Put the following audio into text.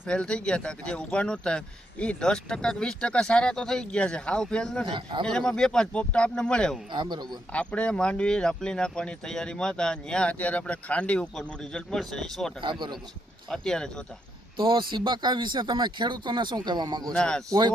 Fail થઈ ગયા હતા કે જે ઊભા નહોતા એ 10% 20% સારા તો થઈ ગયા છે, હાવ ફેલ નથી. કે જેમાં બે પાંચ પોપટા આપને મળે એવું. હા, બરોબર. આપણે માંડવી રાપલી નાખવાની તૈયારીમાં હતા, ત્યાં અત્યારે આપણે ખાંડી ઉપરનું રિઝલ્ટ મળશે એ 100%. અત્યારે જોતા. તો સિબાકા વિશે તમે ખેડૂતોને શું કહેવા માંગો છો? ના. કોઈ